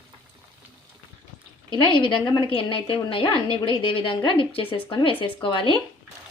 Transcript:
ఇలా ఈ విధంగా మనకి ఎన్ని అయితే ఉన్నాయో అన్నీ కూడా ఇదే విధంగా డిప్ చేసేసుకొని వేసేసుకోవాలి.